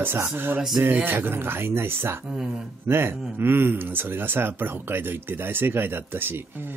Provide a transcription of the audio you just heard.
さ、素晴らしいね。で、客なんか入んないしさ、ね、うん、それがさ、やっぱり北海道行って大正解だったし。